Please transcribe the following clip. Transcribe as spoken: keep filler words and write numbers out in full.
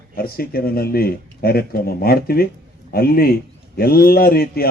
ಅರಸೀಕೆರೆನಲ್ಲಿ ಕಾರ್ಯಕ್ರಮ ಮಾಡ್ತೀವಿ. ಅಲ್ಲಿ ಎಲ್ಲ ರೀತಿಯ.